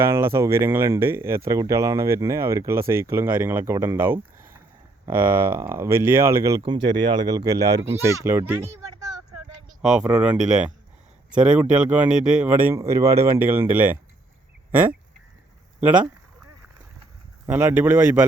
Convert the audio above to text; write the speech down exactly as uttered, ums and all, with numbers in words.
നുള്ള സൗകര്യങ്ങളുണ്ട്. എത്ര കുട്ടികളാണ് വരുന്നത്, അവർക്കുള്ള സൈക്കിളും കാര്യങ്ങളൊക്കെ ഇവിടെ ഉണ്ടാവും. ആ, വലിയ ആളുകൾക്കും ചെറിയ ആളുകൾക്കും എല്ലാവർക്കും സൈക്കിൾ ഓട്ടി. ഓഫ് റോഡ് വണ്ടി അല്ലേ? ചെറിയ കുട്ടികൾക്ക് വേണ്ടിയിട്ട് ഇവിടെയും ഒരുപാട് വണ്ടികളുണ്ട് അല്ലേ? ഏ ഇല്ലടാ, നല്ല അടിപൊളി വൈബാ.